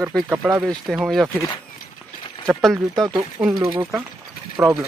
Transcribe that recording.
अगर कोई कपड़ा बेचते हो या फिर चप्पल जूता, तो उन लोगों का प्रॉब्लम।